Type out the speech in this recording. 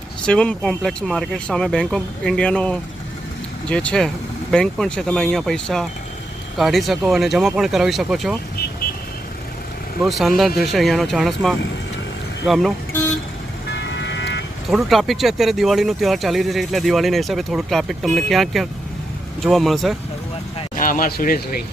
Shivam complex market સામે bank of ઇન્ડિયાનો જે છે બેંક પણ છે. તમે અહીંયા પૈસા કાઢી શકો અને જમા પણ કરાવી શકો છો. બહુ શાનદાર દ્રશ્ય અહીંયાનો ચાણસ્મા ગામનો. થોડું ટ્રાફિક છે અત્યારે, દિવાળીનો તહેવાર ચાલી રહ્યો છે એટલે દિવાળીના હિસાબે થોડું ટ્રાફિક તમને ક્યાંક ક્યાંક જોવા મળશે. હા, અમારા સુરેશભાઈ.